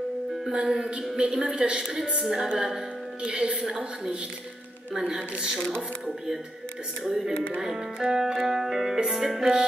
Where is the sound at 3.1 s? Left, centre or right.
Right.